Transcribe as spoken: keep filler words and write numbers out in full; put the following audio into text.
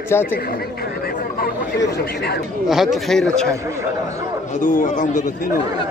تاعتك هاد الخيرات شحال؟ هادو عطاهم دابا اثنين وأربعين.